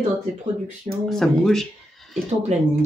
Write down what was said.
Dans tes productions. Ça bouge. Et ton planning.